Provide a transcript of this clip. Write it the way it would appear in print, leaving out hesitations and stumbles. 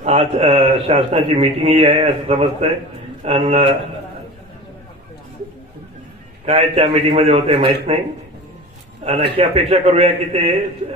आज शासनाची मीटिंगही आहे असं समजतंय आणि काय त्या मीटिंगमध्ये होतंय माहीत नाही आणि अशी अपेक्षा करूया की ते.